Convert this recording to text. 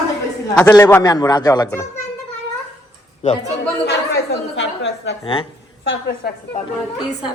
আচ্ছা লেবু আমি আনবো না, আর যাওয়া লাগবে না, যাও। হ্যাঁ। কি?